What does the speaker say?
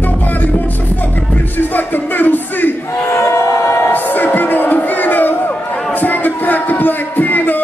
Nobody wants a fucking bitch, she's like the middle seat. Sipping on the vino, time to crack the black Pinot.